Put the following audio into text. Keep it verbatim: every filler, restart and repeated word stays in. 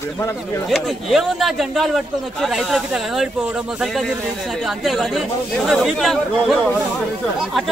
ఏముందా జెండాలు పట్టుకొని వచ్చి రైతులకి కనబడిపోవడం, ముసలి కన్నీరు తీసినట్టు అంతేగాని. అట్లా.